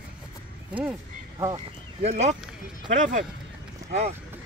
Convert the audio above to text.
हाँ ये लॉक फटाफट। हाँ।